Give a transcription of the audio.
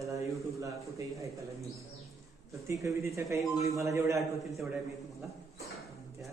यूट्यूबला कुठेही ऐकायला मिळते. तर ती कवितेच्या काही ओळी मला जेवढ्या आठवतील तेवढ्या मी तुम्हाला त्या.